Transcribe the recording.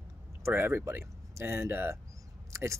for everybody. And it's